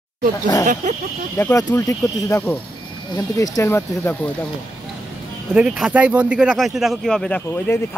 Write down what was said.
দেখো ওরা চুল ঠিক করতেছে, দেখো এখান থেকে স্টাইল মারতেছে, দেখো দেখো ওদেরকে খাঁচায় বন্দি করে রাখা হয়েছে, দেখো কিভাবে, দেখো ওদের।